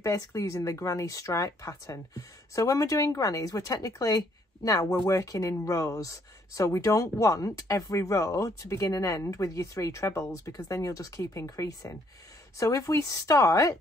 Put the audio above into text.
Basically using the granny stripe pattern. So when we're doing grannies, we're technically, now we're working in rows. So we don't want every row to begin and end with your 3 trebles, because then you'll just keep increasing. So if we start